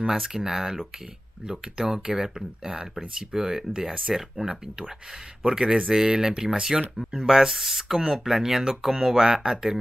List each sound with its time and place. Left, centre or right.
0.0 s speech: centre
7.2 s speech: centre